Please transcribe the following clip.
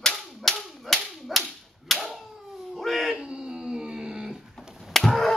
それ。